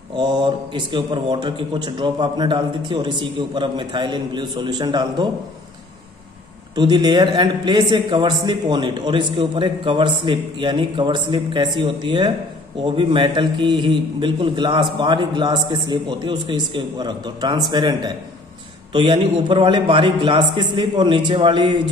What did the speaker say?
और इसके ऊपर वाटर की कुछ ड्रॉप आपने डाल दी थी और इसी के ऊपर अब methylene blue solution डाल दो to the layer and place a cover slip on it. और इसके ऊपर एक कवर स्लिप, यानी कवर स्लिप कैसी होती है, वो भी मेटल की ही, बिल्कुल ग्लास, बारीक ग्लास की स्लिप होती है, उसके इसके ऊपर रख दो, ट्रांसपेरेंट है। तो यानी ऊपर वाले बारीक ग्लास की स्लिप और नीचे वाली।